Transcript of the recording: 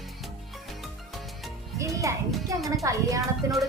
ഇല്ല, എനിക്കങ്ങനെ കല്യാണത്തിനോട്.